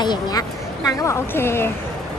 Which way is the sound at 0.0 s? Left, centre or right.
Centre.